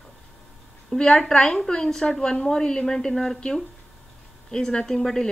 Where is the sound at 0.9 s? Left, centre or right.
Centre.